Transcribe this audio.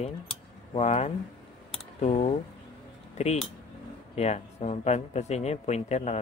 1, 2, 3. Yan. So, pansin nyo yung pointer.